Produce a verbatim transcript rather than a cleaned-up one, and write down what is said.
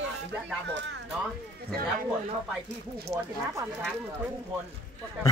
นิยดาบทเนาะเสร็จแล้วกดเข้าไปที่ผู้คนนะครับผู้คน